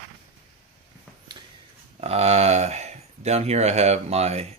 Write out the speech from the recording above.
Down here I have my